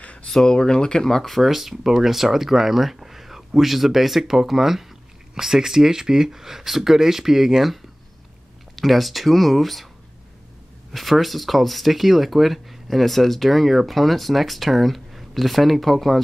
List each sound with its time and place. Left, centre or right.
0.0 s a sound: left
0.3 s speech: centre
1.4 s speech: centre
10.9 s speech: centre